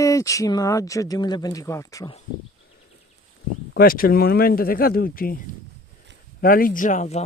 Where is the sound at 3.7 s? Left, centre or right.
Left.